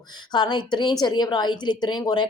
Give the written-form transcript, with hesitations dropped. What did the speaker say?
കാരണം ഇത്രയും ചെറിയ പ്രായത്തിൽ ഇത്രയും കുറേ.